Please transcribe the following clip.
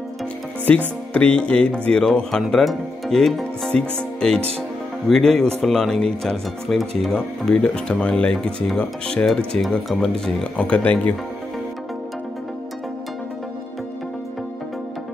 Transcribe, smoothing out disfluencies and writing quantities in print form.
6380 100 868. Video useful ആണെങ്കിൽ channel subscribe ചെയ്യുക, video ഇഷ്ടമായാൽ ലൈക്ക് ചെയ്യുക, ഷെയർ ചെയ്യുക, കമൻറ്റ് ചെയ്യുക. Okay, thank you.